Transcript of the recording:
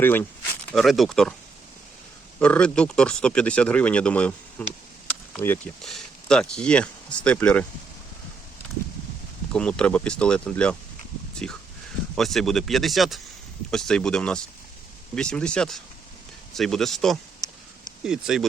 Гривень. Редуктор. Редуктор 150 гривень, я думаю. Ну, як є. Так, є степлери. Кому треба пістолети для цих. Ось цей буде 50, ось цей буде у нас 80, цей буде 100 і цей буде.